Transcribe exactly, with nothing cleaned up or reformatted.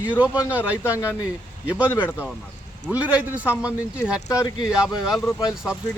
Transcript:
ఈ రూపంగా రైతాంగాన్ని ఇబ్బంది పెడతా ఉన్నారు. ఉల్లి రైతుకు సంబంధించి హెక్టార్కి యాభై వేల రూపాయలు సబ్సిడీ.